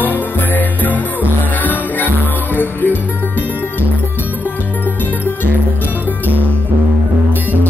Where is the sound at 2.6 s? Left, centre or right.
Left.